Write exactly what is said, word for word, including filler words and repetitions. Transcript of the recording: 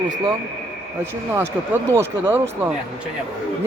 Руслан Очинашко. Подножка, да, Руслан? Нет, ничего не было.